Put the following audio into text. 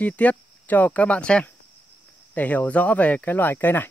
Chi tiết cho các bạn xem để hiểu rõ về cái loài cây này.